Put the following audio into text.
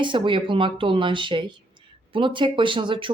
Neyse bu yapılmakta olunan şey, bunu tek başınıza çok